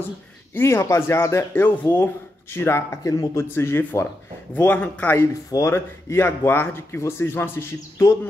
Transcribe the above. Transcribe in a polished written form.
E, rapaziada, eu vou tirar aquele motor de CG fora. Vou arrancar ele fora e aguarde que vocês vão assistir todo.